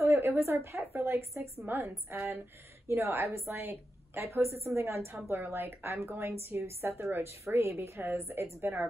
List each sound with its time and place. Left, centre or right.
0.0 s a woman's voice: right